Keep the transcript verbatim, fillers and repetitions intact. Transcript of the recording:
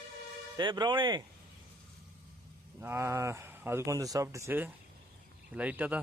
ஏ brownie, அது கொஞ்சம் சாப்பிட்டுச்சு, லைட்டாக தான்.